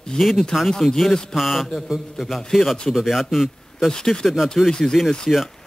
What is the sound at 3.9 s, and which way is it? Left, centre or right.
Speech, centre.